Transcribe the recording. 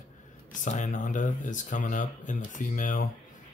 Cyananda is coming up in the female.